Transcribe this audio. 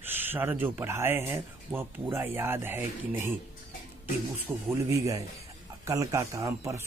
Sir जो पढ़ाए हैं वह पूरा याद है कि नहीं, कि उसको भूल भी गए, कल का काम परसों।